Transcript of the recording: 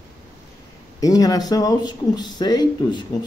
Em relação aos conceitos